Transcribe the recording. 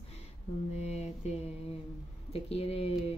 donde te quiere.